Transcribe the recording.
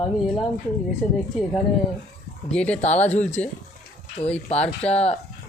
আমি এলাম তো এসে দেখছি এখানে গেটে তালা ঝুলছে। তো এই পার্কটা।